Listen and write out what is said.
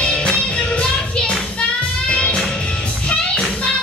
In the rocket. Hey,